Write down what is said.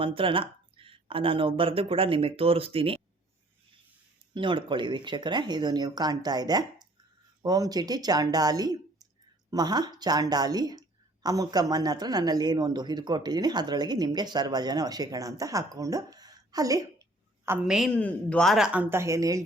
ಮಂತ್ರನ ನಾನು ಬರೆದು ಕೂಡ ನಿಮಗೆ ತೋರಿಸ್ತೀನಿ, ನೋಡ್ಕೊಳ್ಳಿ ವೀಕ್ಷಕರೇ. ಇದು ನೀವು ಕಾಣ್ತಾ ಇದೆ, ಓಂ ಚಿಟಿ ಚಾಂಡಾಲಿ ಮಹಾ ಚಾಂಡಾಲಿ ಅಮುಕಮ್ಮನ ಹತ್ರ ನನ್ನಲ್ಲಿ ಏನು ಒಂದು ಇದು ಕೊಟ್ಟಿದ್ದೀನಿ, ಅದರೊಳಗೆ ನಿಮಗೆ ಸರ್ವಜನ ವಶೀಕರಣ ಅಂತ ಹಾಕ್ಕೊಂಡು ಅಲ್ಲಿ ಆ ಮೇನ್ ದ್ವಾರ ಅಂತ ಏನು.